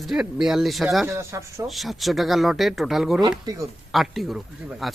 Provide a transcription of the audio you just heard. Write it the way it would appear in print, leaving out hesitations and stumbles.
Rate 42,700 টাকা লটে total গরু 8টি গরু। 8টি গরু। জি ভাই। আচ্ছা।